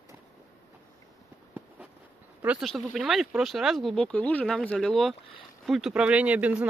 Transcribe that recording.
Просто, чтобы вы понимали, в прошлый раз в глубокой луже нам залило пульт управления бензонасосом.